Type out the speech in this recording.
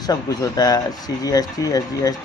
सब कुछ होता है। CGST, SGST।